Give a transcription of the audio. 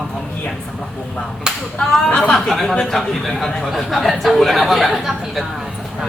พร้อมเพรียงสำหรับวงเรา ถูกต้อง อ่ะฝากถึง ตอนนั้นเขาจะจับผิดแล้วนะครับเขาจะจับดูแล้วนะว่าแบบจะ